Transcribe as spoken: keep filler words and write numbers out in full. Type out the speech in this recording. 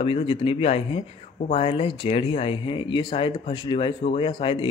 अभी तक जितने भी आए हैं वो वायरलेस जेड ही आए हैं। ये शायद फर्स्ट डिवाइस होगा या शायद।